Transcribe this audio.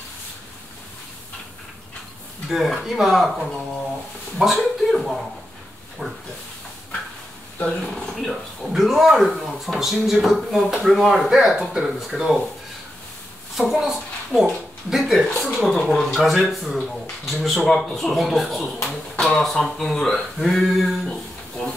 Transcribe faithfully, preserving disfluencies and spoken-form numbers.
で、今この場所っていうのかな、これって。大丈夫いいんじゃないですか。ルノアールのその新宿のルノアールで撮ってるんですけど、そこのもう出てすぐのところにガジェッツの事務所があった。そう本当ですか？そうそう、ここからさんぷんぐらい。へえ。そうそう。